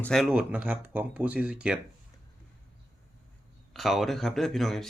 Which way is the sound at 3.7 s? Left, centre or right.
Centre.